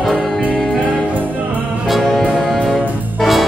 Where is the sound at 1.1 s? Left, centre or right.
Right.